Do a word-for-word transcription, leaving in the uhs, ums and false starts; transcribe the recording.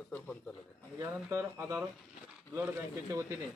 आणि यानंतर आधार ब्लड बँकेच्या वतीने.